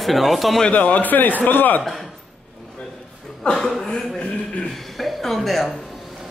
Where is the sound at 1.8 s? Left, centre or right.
Centre.